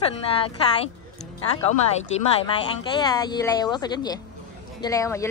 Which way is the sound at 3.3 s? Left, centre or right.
Centre.